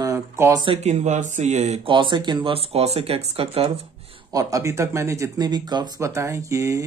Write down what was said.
Cosec inverse, ये cosec inverse cosec x का curve, और अभी तक मैंने जितने भी कर्व्स बताए ये।